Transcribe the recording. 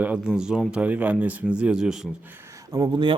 Adınız, doğum tarihi ve anne isminizi yazıyorsunuz. Ama bunu